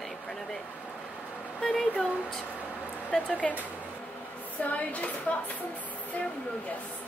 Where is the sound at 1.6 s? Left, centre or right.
Centre.